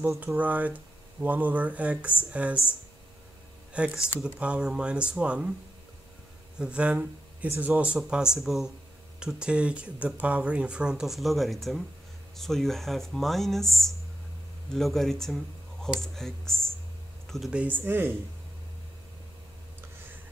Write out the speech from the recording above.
To write 1 over x as x to the power minus 1, then it is also possible to take the power in front of logarithm, so you have minus logarithm of x to the base a.